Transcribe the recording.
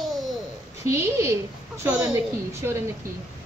Key. Show them the key. Show them the key.